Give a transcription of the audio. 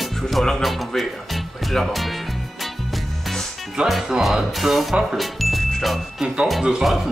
Ich muss aber langsam vom Weg, ja. Ich aber auch ein bisschen. Sag mal, für einen Kaffee. Stark. Ich glaube, das reicht.